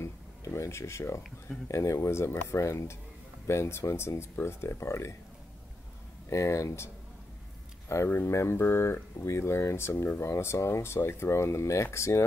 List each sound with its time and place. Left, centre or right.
0.0 s a sound: left
1.7 s speech: left
6.3 s speech: left
7.9 s speech: left